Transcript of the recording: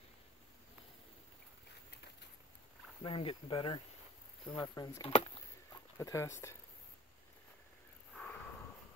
I am getting better, as my friends can attest.